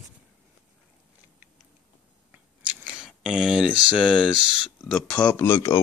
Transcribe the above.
And it says, the pup looked over.